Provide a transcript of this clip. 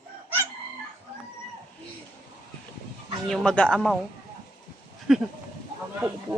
Yung mag-aama, oh.